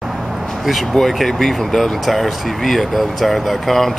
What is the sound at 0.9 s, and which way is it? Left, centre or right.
Speech, centre.